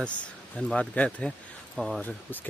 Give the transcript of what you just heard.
धनबाद गए थे और उसके।